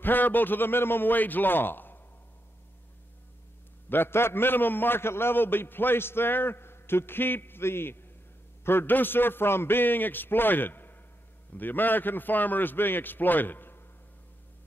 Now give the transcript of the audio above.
Comparable to the minimum wage law. That that minimum market level be placed there to keep the producer from being exploited. The American farmer is being exploited.